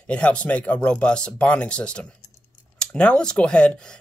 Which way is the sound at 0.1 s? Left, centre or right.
Centre.